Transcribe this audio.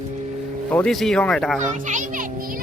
โตที่สี่ของไอ้ดาครับ ใช้แบบนี้